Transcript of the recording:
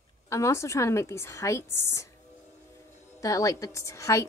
I'm also trying to make these heights, that like the height.